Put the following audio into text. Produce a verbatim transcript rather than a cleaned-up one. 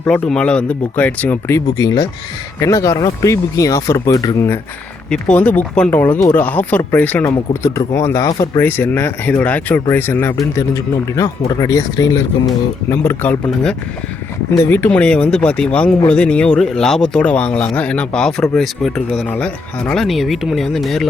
பிளாட்டுக்கு மேலே வந்து book ஆகிடுச்சுங்க pre புக்கிங்கில். என்ன காரணம், pre booking offer போயிட்டுருக்குங்க. இப்போ வந்து புக் பண்ணுறவங்களுக்கு ஒரு ஆஃபர் ப்ரைஸில் நம்ம கொடுத்துட்ருக்கோம். அந்த ஆஃபர் ப்ரைஸ் என்ன, இதோட ஆக்சுவல் ப்ரைஸ் என்ன அப்படின்னு தெரிஞ்சுக்கணும் அப்படின்னா உடனடியாக ஸ்க்ரீனில் இருக்க நம்பருக்கு கால் பண்ணுங்கள். இந்த வீட்டு மனையை வந்து பார்த்தி வாங்கும் பொழுதே நீங்கள் ஒரு லாபத்தோடு வாங்கலாங்க. ஏன்னா இப்போ ஆஃபர் ப்ரைஸ் போயிட்டுருக்கிறதுனால. அதனால் நீங்கள் வீட்டு மனையை வந்து நேரில்.